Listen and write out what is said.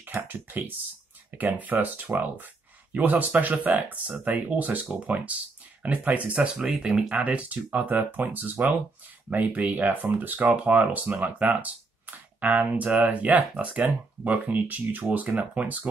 Captured piece. Again, first 12. You also have special effects. They also score points. And if played successfully, they can be added to other points as well, maybe from the discard pile or something like that. And yeah, that's again working you towards getting that point score.